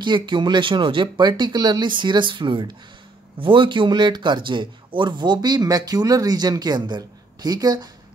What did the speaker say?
की एक्यूमुलेशन हो जाए, particularly serous fluid, वो एक्यूमुलेट कर जाए, और वो भी मैक्यूलर रीजन के अंदर, ठीक है।